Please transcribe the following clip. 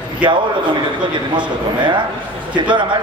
Για όλο τον ιδιωτικό και δημόσιο τομέα και τώρα μάλιστα.